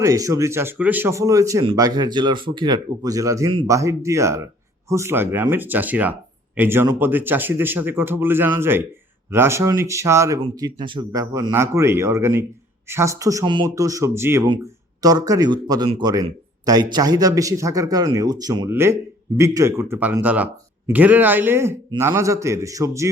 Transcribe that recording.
সবজি চাষ করে সফল হয়েছেন বাগেরহাট জেলার ফকিরহাট উপজেলাধীন বাহিরদিয়ার হোসলা গ্রামের চাষিরা। এই জনপদের চাষিদের সাথে কথা বলে জানা যায়, রাসায়নিক সার এবং কীটনাশক ব্যবহার না করেই অর্গানিক স্বাস্থ্যসম্মত সবজি এবং তরকারি উৎপাদন করেন। তাই চাহিদা বেশি থাকার কারণে উচ্চ মূল্যে বিক্রয় করতে পারেন তারা। ঘেরের আইলে নানা জাতের সবজি।